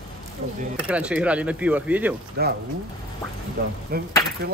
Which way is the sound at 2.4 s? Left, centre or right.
Right.